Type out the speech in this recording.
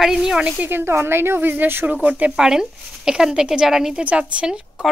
শাড়ি নিয়ে অনেকে কিন্তু অনলাইনেও বিজনেস শুরু করতে পারেন। এখান থেকে যারা নিতে চাচ্ছেন।